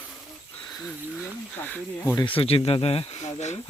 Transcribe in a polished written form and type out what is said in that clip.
पुढे सुजित दादा आहे.